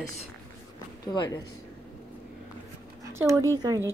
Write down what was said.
Do like this. So what are you going to